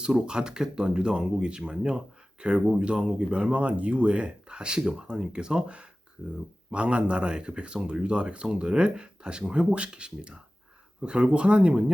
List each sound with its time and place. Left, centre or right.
0.0 s speech: centre